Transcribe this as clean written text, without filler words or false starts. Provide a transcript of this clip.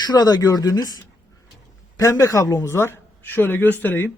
Şurada gördüğünüz pembe kablomuz var. Şöyle göstereyim.